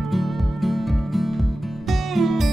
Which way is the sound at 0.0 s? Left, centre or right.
Centre.